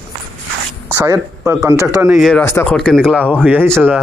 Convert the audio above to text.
शायद कॉन्ट्रैक्टर ने ये रास्ता खोद के निकला हो, यही चल रहा।